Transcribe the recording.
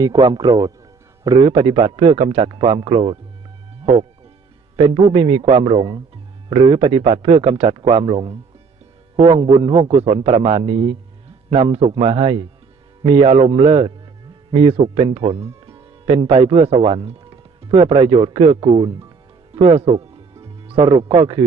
มีความโกรธ หรือปฏิบัติเพื่อกำจัดความโกรธ 6. เป็นผู้ไม่มีความหลง หรือปฏิบัติเพื่อกำจัดความหลง ห้วงบุญห้วงกุศลประมาณนี้ นำสุขมาให้ มีอารมณ์เลิศ มีสุขเป็นผล เป็นไปเพื่อสวรรค์ เพื่อประโยชน์เกื้อกูล เพื่อสุข สรุปก็คือ